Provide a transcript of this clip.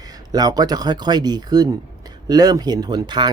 เราก็จะค่อยๆดีขึ้น เริ่มเห็นหนทาง